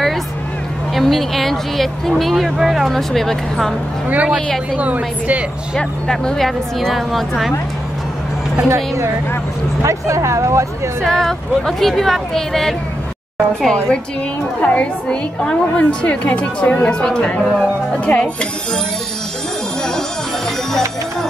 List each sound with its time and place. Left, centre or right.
0.9 s speech: centre
4.1 s a woman's voice: right
5.8 s speech: centre
8.6 s a woman's voice: right
11.0 s speech: centre
14.6 s a woman's voice: left